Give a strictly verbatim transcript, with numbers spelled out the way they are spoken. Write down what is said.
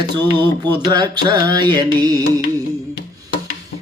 చూపు ద్రాక్షాయని.